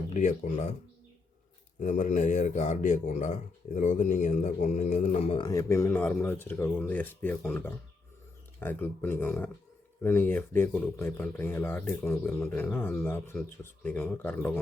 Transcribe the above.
FD அக்கௌண்ட்டா, இந்த மாதிரி நிறையா இருக்குது. ஆர்டி அக்கௌண்ட்டா, இதில் வந்து நீங்கள் எந்த அக்கௌண்ட், நீங்கள் வந்து நம்ம எப்பயுமே நார்மலாக வச்சுருக்க அக்கௌண்ட் வந்து எஸ்பி அக்கௌண்ட் தான். அதை கிளிக் பண்ணிக்கோங்க. இல்லை நீங்கள் எஃப்டி அக்கௌண்ட்டுக்கு பே பண்ணுறீங்க, இல்லை ஆர்டி அக்கௌண்ட்டுக்கு பே பண்ணுறீங்கன்னா அந்த ஆப்ஷன் சூஸ் பண்ணிக்கோங்க. Current account.